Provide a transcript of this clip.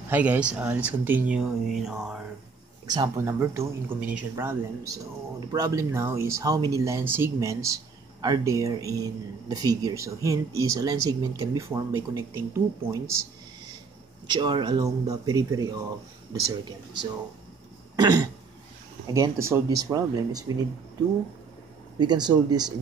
Hi guys, let's continue in our example number 2 in combination problem. So the problem now is how many line segments are there in the figure. So hint is a line segment can be formed by connecting 2 points which are along the periphery of the circle. So again, to solve this problem is we can solve this in